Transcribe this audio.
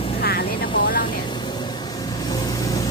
ขาเลยนะหมอเราเนี่ย